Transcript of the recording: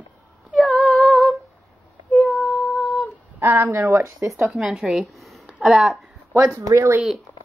Yum! Yum! And I'm going to watch this documentary about what's really